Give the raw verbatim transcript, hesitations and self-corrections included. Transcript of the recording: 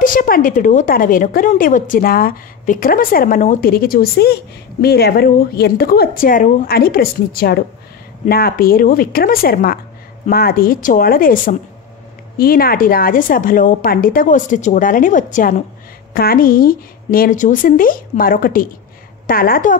జ్యోతిష పండితుడు తన వెనుక నుండి వచ్చిన విక్రమశర్మను తిరిగి చూసి, మీరెవరు, ఎందుకు వచ్చారు అని ప్రశ్నించాడు. నా పేరు విక్రమశర్మ, మాది చోళదేశం. ఈనాటి రాజసభలో పండితగోష్ఠి చూడాలని వచ్చాను. కానీ నేను చూసింది మరొకటి. తలాతో.